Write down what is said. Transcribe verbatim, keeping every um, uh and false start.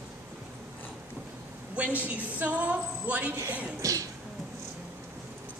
When she saw what it held.